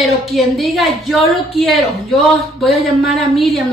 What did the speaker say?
Pero quien diga yo lo quiero, yo voy a llamar a Miriam.